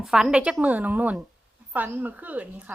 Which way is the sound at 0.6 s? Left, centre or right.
Right.